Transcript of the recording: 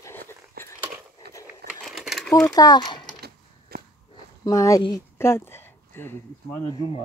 Puta. My God. Ja, das ist meine Dummheit.